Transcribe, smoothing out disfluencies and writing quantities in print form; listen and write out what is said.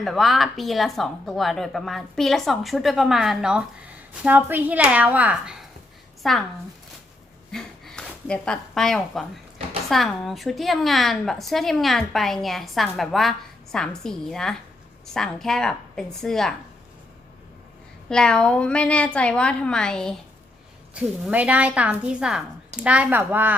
แบบว่าปีละ2ตัวโดยประมาณ ปีละ2ชุดโดยประมาณเนาะ แล้วปีที่แล้วอ่ะ สั่ง เดี๋ยวตัดป้ายออกก่อน สั่งชุดที่ทำงานแบบเสื้อที่ทำงานไปไง สั่งแบบว่าสามสีนะ สั่งแค่แบบเป็นเสื้อ แล้วไม่แน่ใจว่าทำไม ถึงไม่ได้ตามที่สั่ง ได้แบบว่า